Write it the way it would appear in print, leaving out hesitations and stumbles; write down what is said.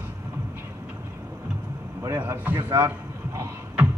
बड़े हर्ष के साथ।